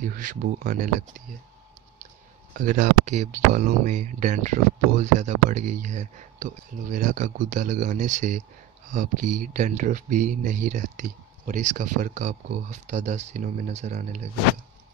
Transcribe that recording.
खुशबू आने लगती है। अगर आपके बालों में डैंड्रफ बहुत ज़्यादा बढ़ गई है तो एलोवेरा का गूदा लगाने से आपकी डैंड्रफ भी नहीं रहती और इसका फ़र्क आपको हफ्ता 10 दिनों में नज़र आने लगेगा।